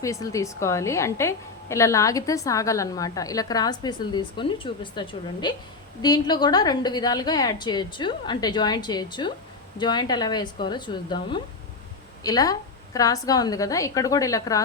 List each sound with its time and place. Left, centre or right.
0.0 s a woman's voice: centre